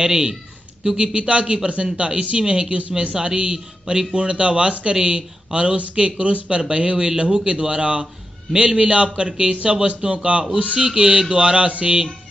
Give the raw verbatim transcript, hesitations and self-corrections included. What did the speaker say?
ठहरे, क्योंकि पिता की प्रसन्नता इसी में है कि उसमें सारी परिपूर्णता वास करे और उसके क्रूस पर बहे हुए लहू के द्वारा मेल मिलाप करके सब वस्तुओं का उसी के द्वारा से।